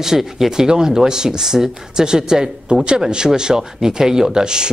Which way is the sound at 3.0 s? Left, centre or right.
Right.